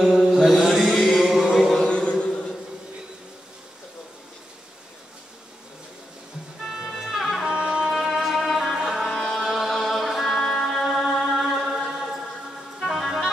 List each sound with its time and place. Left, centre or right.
0.0 s mantra: centre
0.4 s music: centre
0.9 s chant: centre
1.9 s a sound: left
6.6 s music: centre
7.4 s music: centre
7.9 s music: centre
9.0 s music: centre
9.4 s chant: centre
10.4 s music: centre